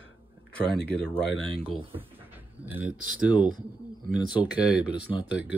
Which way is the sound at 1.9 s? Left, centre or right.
Centre.